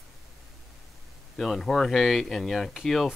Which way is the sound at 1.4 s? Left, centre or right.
Centre.